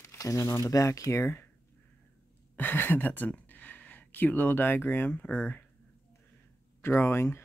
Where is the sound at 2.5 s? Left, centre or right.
Left.